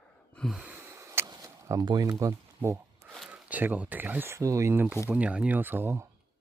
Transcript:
안 보이는 건 뭐 제가 어떻게 할 수 있는 부분이 아니어서.